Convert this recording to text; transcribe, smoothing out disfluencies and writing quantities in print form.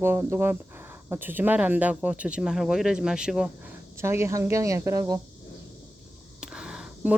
누가 주지 말한다고 주지 말고 이러지 마시고 자기 환경에 그러고.